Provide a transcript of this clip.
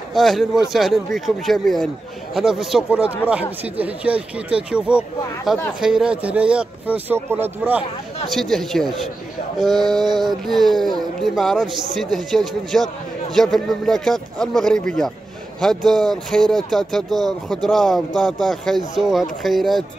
أهلا وسهلا بكم جميعا. هنا في السوق ولاد مراح بسيدي حجاج، كي تشوفوا هاد الخيرات هنايا في سوق ولاد مراح بسيدي حجاج. اللي ما عرفش سيدي حجاج فين جا في المملكة المغربية. هاد الخيرات تاع هاد الخضرة، بطاطا، خيزو، هاد الخيرات.